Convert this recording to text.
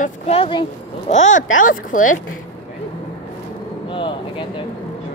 It's closing. Oh, that was quick. Well, I got there.